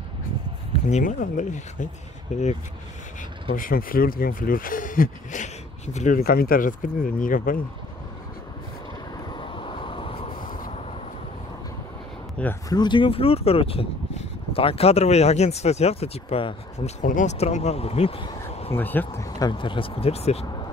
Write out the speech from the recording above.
Не ма андай, қалай? В общем, флюр деген флюр. Флюрдің комментарий жазып кетіңіздер, не компания? Иә, флюр деген флюр, короче. Кадровый агентство сияқты, типа жұмысқа орналастыра ма, білмеймін. Сондай сияқты, комментарий жазып кетерсіздер.